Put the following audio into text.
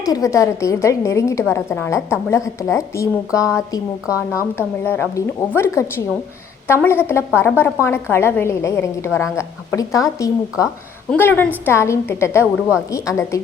2026 தேர்தல் நெருங்கிட்டு வர்றதுனால தமிழகத்தில் திமுக, அதிமுக, நாம் தமிழர் அப்படின்னு ஒவ்வொரு கட்சியும் தமிழகத்தில் பரபரப்பான கள வேலையில் இறங்கிட்டு வராங்க. அப்படித்தான் திமுக உங்களுடன் ஸ்டாலின் திட்டத்தை உருவாக்கி அந்த